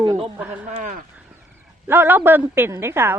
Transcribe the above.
ลมบ่ทันมา ลาวเบิ่งเป็นเด้ค่ะ